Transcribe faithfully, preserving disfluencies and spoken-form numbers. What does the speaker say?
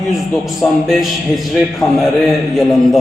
yüz doksan beş Hicri kameri yılında.